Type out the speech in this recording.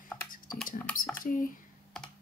60 times 60.